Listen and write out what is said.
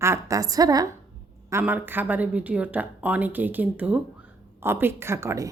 আর তাছাড়া আমার খাবারের ভিডিওটা অনেকেই কিন্তু অপেক্ষা করে।